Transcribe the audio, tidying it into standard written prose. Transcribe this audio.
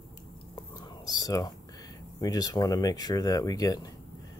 So we just want to make sure that we get